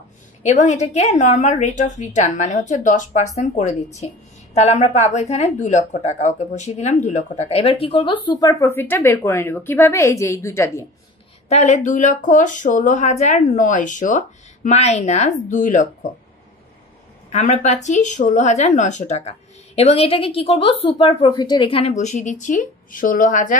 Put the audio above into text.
এবং এটাকে normal rate of return মানে হচ্ছে 10% করে দিচ্ছি। তাহলে আমরা পাবো এখানে 2 লক্ষ টাকা। ওকে, বসিয়ে দিলাম 2 লক্ষ টাকা। এবার কি করব? সুপার প্রফিটটা বের করে নেব। কিভাবে? এই যে এই দুইটা দিয়ে। তাহলে 2,16,900 মাইনাস 2 লক্ষ, আমরা পাচ্ছি 16,900 টাকা। এবং এটাকে কি করব? সুপার প্রফিটের এখানে বসিয়ে দিচ্ছি 16,000।